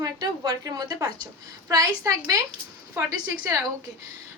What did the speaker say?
একটা ওয়ার্কের মধ্যে পাচ্ছ। প্রাইস থাকবে 46-এর, ওকে।